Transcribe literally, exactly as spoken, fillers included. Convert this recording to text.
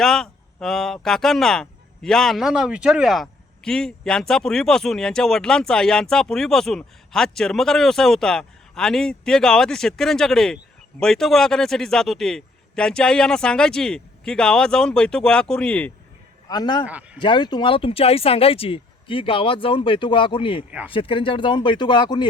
या अ, काकांना, या अण्णांना विचारूया की यांचा पूर्वीपासून, यांच्या वडिलांचा, यांचा पूर्वीपासून हा चर्मकार व्यवसाय होता आणि ते गावातील शेतकऱ्यांच्याकडे बैतं गोळा करण्यासाठी जात होते. त्यांची आई यांना सांगायची की गावात जाऊन बैतं गोळा करून ये. अण्णा, ज्यावेळी तुम्हाला तुमची आई सांगायची की गावात जाऊन बैतं गोळा करून ये, शेतकऱ्यांच्याकडे जाऊन बैतं गोळा करून ये.